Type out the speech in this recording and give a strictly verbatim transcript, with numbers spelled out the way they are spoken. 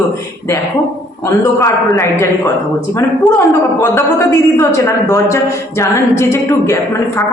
দেখো অন্ধকার, পুরো লাইট জ্বালিয়ে কথা বলছি, মানে পুরো অন্ধকার, পর্দা ফর্দা দিয়ে দিতে হচ্ছে, নাহলে দরজা জানলার নিচে যে একটু গ্যাপ মানে ফাঁকা।